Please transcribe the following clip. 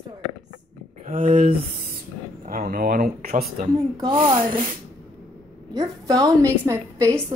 Because, I don't know, I don't trust them. Oh my god. Your phone makes my face look